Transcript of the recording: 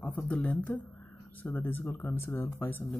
Half of the length, so that is equal consider 5 cm.